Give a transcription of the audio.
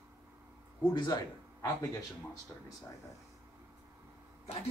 Who decided? Application master decided. That